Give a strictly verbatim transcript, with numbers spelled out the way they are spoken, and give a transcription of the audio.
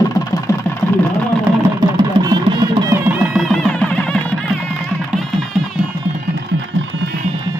శ్రీ రాధా మనోహర్ దాస్ గారిని వేదిక రావాల్సిందిగా కోరుతున్నాను.